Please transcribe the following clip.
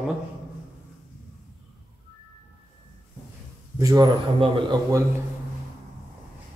بجوار الحمام الأول.